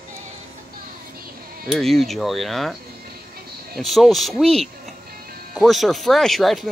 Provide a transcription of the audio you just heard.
They're huge, oh, you know. And so sweet. Of course, they're fresh right from